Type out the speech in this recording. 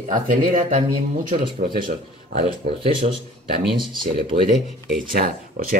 Acelera también mucho los procesos. A los procesos también se le puede echar. O sea,